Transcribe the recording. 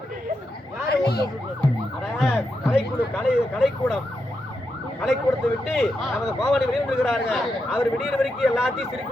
கலைக்கூடம் கலைக்கூடத்தை விட்டு நமது கோமாளி வெளியே வந்திருக்கிறாருங்க. அவர் விடியற வரைக்கும் எல்லாத்தையும் சிரிக்க.